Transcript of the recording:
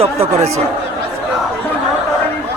জব্দ করেছে।